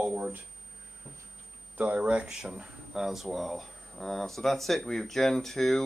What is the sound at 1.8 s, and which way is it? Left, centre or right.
Speech, right.